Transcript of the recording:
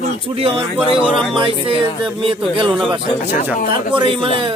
ছুটি হওয়ার পরে ওরা মাইছে যে মেয়ে তো গেল না বাসায়। আচ্ছা। তারপরে মানে।